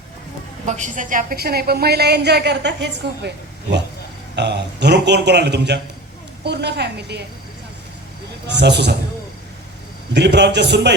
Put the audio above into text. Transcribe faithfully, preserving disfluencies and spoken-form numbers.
बक्षिसाची अपेक्षा नाही, पण महिला एन्जॉय करतात हेच खूप आहे. वा. अं, घरून कोण कोण आले तुमच्या? पूर्ण फॅमिली आहे. सासू सासू, दिलीपरावांच्या सुनबाई.